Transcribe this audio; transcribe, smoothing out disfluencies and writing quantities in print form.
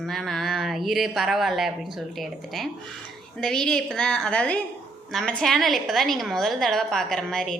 நான் இரு பரவாயில்ல அப்படின்னு சொல்லிட்டு எடுத்துட்டேன். இந்த வீடியோ இப்போ தான், அதாவது நம்ம சேனல் இப்போ தான் நீங்கள் முதல் தடவை பார்க்குற மாதிரி.